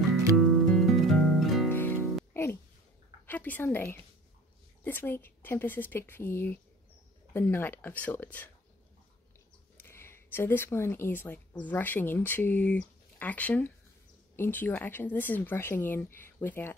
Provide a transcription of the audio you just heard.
Alrighty, happy Sunday. This week, Tempest has picked for you the Knight of Swords. So this one is like rushing into action, into your actions. This is rushing in without